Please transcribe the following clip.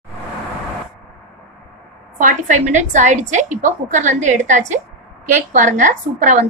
45 minutes ஆயிடுச்சு. இப்போ குக்கர்ல இருந்து எடுத்தாச்சு. கேக் பாருங்க, சூப்பரா வந்து.